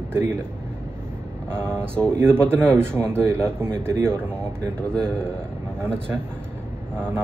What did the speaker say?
தெரியல. ஸோ இதை பற்றின விஷயம் வந்து எல்லாருக்குமே தெரிய வரணும் அப்படின்றது நான் நினச்சேன். நான்.